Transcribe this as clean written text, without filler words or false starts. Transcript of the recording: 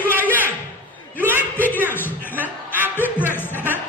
You are here. You have big hands and big breasts.